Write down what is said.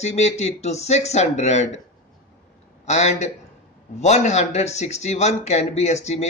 Estimated to 600 and 161 can be estimated.